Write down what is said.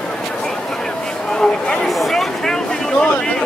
I was so counting on you.